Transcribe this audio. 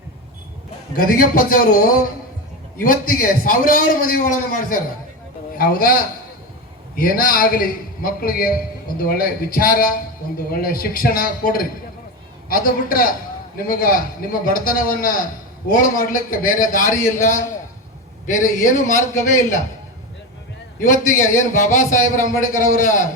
ಗದಿಗೆಪ್ಪಜ್ಜವರು ಇವತ್ತಿಗೆ ಸಾವಿರಾರು ಮದುವೆಗಳನ್ನು ಮಾಡ್ಸ್ಯಾರ. ಹೌದಾ? ಏನೇ ಆಗಲಿ, ಮಕ್ಕಳಿಗೆ ಒಂದು ಒಳ್ಳೆ ವಿಚಾರ, ಒಂದು ಒಳ್ಳೆ ಶಿಕ್ಷಣ ಕೊಡ್ರಿ. ಅದು ಬಿಟ್ರೆ ನಿಮಗೆ ನಿಮ್ಮ ಬಡತನವನ್ನ ಹೋಳು ಮಾಡ್ಲಿಕ್ಕೆ ಬೇರೆ ದಾರಿ ಇಲ್ಲ, ಬೇರೆ ಏನು ಮಾರ್ಗವೇ ಇಲ್ಲ. ಇವತ್ತಿಗೆ ಏನು ಬಾಬಾ ಸಾಹೇಬ್ ಅಂಬೇಡ್ಕರ್ ಅವರ.